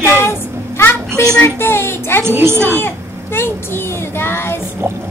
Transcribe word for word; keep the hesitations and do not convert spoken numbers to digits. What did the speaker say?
Guys, happy birthday to me! Thank you, guys.